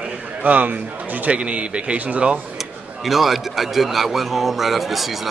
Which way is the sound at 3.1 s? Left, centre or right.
Centre.